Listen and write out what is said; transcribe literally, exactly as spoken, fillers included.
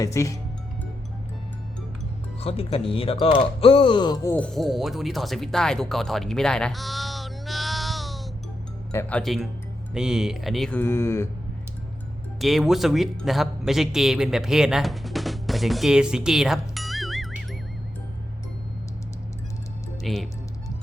อยสิ เขาดึงกันนี้แล้วก็ เออ โอ้โห ตัวนี้ถอดสวิตช์ได้ ตัวเก่าถอดอย่างนี้ไม่ได้นะ แบบเอาจริง นี่ อันนี้คือ เกวุสวิตนะครับ ไม่ใช่เกย์เป็นแบบเพศนะหมายถึงเกย์สีเกย์นะครับ นี่